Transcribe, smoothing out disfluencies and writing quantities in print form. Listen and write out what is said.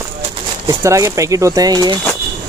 इस तरह के पैकेट होते हैं ये।